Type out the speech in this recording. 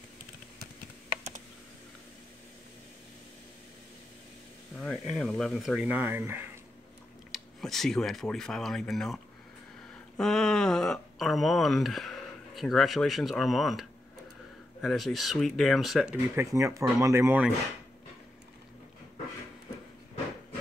All right, and 11:39. Let's see who had 45. I don't even know. Armand. Congratulations, Armand. That is a sweet damn set to be picking up for a Monday morning.